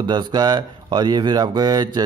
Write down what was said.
10 का है। और ये फिर आपका।